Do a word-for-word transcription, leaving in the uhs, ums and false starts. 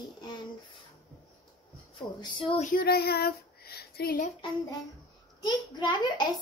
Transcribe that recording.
And four. So here I have three left, and then take grab your S.